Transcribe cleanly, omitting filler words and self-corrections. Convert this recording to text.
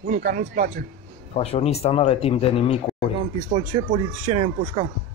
Unul care nu-ți place. Fashionista n-are timp de nimicuri. Un pistol, ce politicieni ai împușca?